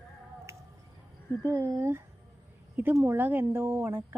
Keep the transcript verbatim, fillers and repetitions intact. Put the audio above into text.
ഇത് ഇത് മുളക് എന്തോ ഉണക്ക.